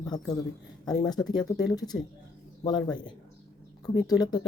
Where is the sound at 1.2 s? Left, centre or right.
Centre.